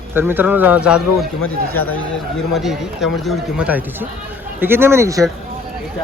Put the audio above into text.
तर मित्रांनो, जात बघून किंमत आहे तिची. आता ही गिरमध्ये येते, त्यामुळे तेवढी किंमत आहे तिची. हे किती महिने की शेठ?